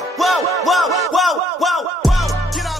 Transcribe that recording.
Whoa, whoa, whoa, whoa, whoa. Get out.